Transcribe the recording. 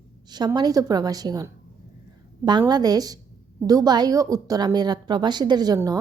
সম্মানিত প্রবাসীগণ, বাংলাদেশ, দুবাই ও উত্তর আমিরাত প্রবাসীদের জন্য।